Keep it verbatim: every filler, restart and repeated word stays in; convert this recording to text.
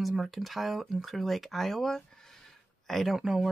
Mercantile in Clear Lake, Iowa. I don't know where.